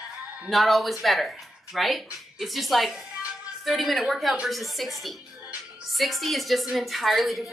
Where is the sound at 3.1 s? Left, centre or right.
Centre.